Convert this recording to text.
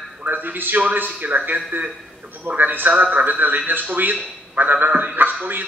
unas divisiones y que la gente de forma organizada a través de las líneas COVID, van a hablar a las líneas COVID.